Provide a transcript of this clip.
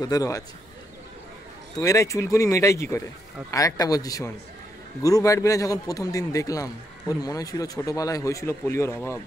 তোদেরও আছে। তো এরাই চুলকুনি মেটাই কি করে? আর একটা বলছি শোন, গুরু ব্যাটবিনা যখন প্রথম দিন দেখলাম, ওর মনে ছিল ছোটবেলায় হয়েছিল পোলিওর অভাব।